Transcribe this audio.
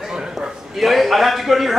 You know, I'd have to go to your